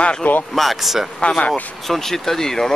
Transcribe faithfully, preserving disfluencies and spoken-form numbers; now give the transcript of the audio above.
Marco? Max. Ah, Max. Sono, sono cittadino, no?